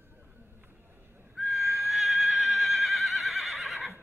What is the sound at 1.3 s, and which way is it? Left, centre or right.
Neigh, centre.